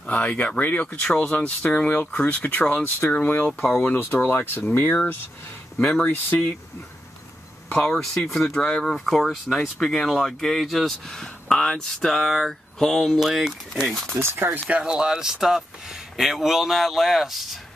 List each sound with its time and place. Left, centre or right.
0.1 s speech: left
5.9 s speech: left
7.7 s speech: centre
13.2 s speech: centre
14.1 s speech: right
14.8 s speech: centre